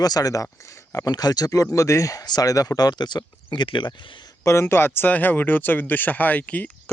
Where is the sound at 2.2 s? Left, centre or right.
Left.